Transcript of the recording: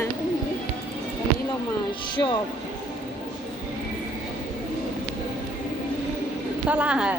วันนี้เรามาช็อป Salah.